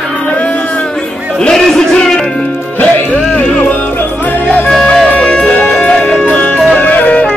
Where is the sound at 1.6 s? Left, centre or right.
Centre.